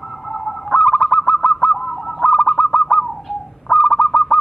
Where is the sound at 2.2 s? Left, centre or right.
Left.